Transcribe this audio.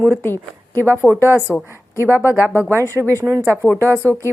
मूर्ती किंवा फोटो असो किंवा बघा भगवान श्री विष्णूंचा फोटो असो.